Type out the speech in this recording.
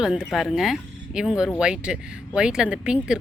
வந்து பாருங்கள், இவங்க ஒரு ஒயிட்டில் அந்த பிங்க்.